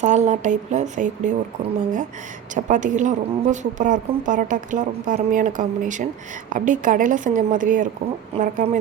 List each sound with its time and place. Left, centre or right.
0.0 s a woman's voice: right
2.6 s a woman's voice: right